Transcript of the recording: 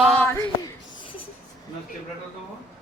না, স্টেপলারটা দেবো।